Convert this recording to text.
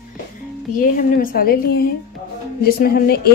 ये हमने मसाले लिए हैं जिसमें हमने